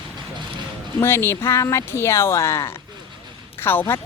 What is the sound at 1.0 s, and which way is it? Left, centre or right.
Speech, left.